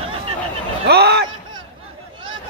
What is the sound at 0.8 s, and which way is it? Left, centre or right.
Speech, right.